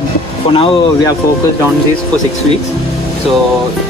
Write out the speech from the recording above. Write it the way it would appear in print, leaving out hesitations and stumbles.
For now, we are focused on this for 6 weeks. So.